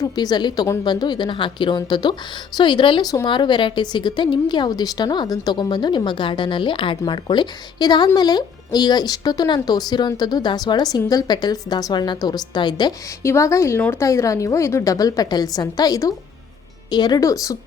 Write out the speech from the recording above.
ರುಪೀಸಲ್ಲಿ ತೊಗೊಂಡು ಬಂದು ಇದನ್ನು ಹಾಕಿರುವಂಥದ್ದು. ಸೊ ಇದರಲ್ಲೇ ಸುಮಾರು ವೆರೈಟಿ ಸಿಗುತ್ತೆ. ನಿಮ್ಗೆ ಯಾವ್ದು ಇಷ್ಟನೋ ಅದನ್ನು ತೊಗೊಂಬಂದು ನಿಮ್ಮ ಗಾರ್ಡನಲ್ಲಿ ಆ್ಯಡ್ ಮಾಡ್ಕೊಳ್ಳಿ. ಇದಾದಮೇಲೆ ಈಗ ಇಷ್ಟೊತ್ತು ನಾನು ತೋರಿಸಿರುವಂಥದ್ದು ದಾಸವಾಳ, ಸಿಂಗಲ್ ಪೆಟಲ್ಸ್ ದಾಸವಾಳನ ತೋರಿಸ್ತಾ ಇದ್ದೆ. ಇವಾಗ ಇಲ್ಲಿ ನೋಡ್ತಾ ಇದ್ರ ನೀವು, ಇದು ಡಬಲ್ ಪೆಟಲ್ಸ್ ಅಂತ. ಇದು ಎರಡು ಸುತ್ತ.